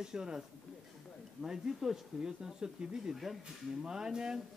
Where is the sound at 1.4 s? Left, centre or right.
Centre.